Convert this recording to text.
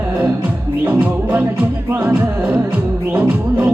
ನಿಮ್ಮವ್ವಗ ಜನಿಪಾನ ಹೋಗುನು.